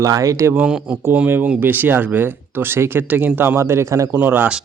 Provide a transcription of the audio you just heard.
Light এবং কম এবং বেশি আসবে। তো সেই ক্ষেত্রে কিন্তু আমাদের এখানে কোনো রাশ।